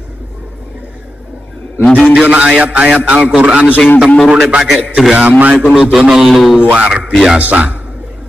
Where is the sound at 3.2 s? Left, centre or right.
Centre.